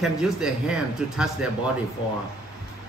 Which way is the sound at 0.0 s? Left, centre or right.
Centre.